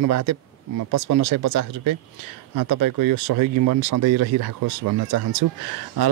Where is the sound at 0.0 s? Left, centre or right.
Right.